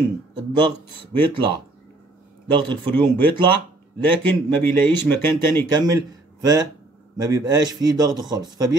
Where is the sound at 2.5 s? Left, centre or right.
Centre.